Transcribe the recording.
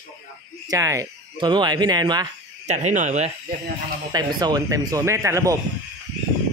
ใช่ทนไม่ไหวพี่แนนวะ จัดให้หน่อยเว้ย เต็มโซนเต็มโซนแม่จัดระบบ